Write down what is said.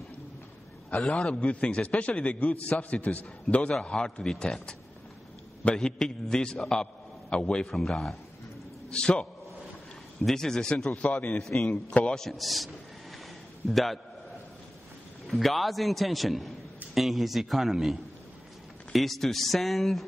A lot of good things, especially the good substitutes, those are hard to detect. But he picked this up away from God. So, this is the central thought in Colossians, that God's intention in his economy is to send